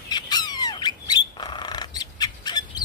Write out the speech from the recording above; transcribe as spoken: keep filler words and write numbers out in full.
(no speech)